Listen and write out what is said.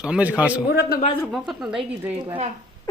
અમે જ ખાશું. મુહૂર્તનો બાજરો મફતનો દઈ દીધો એકવાર.